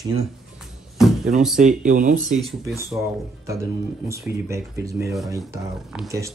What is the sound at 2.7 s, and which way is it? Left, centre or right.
Speech, centre.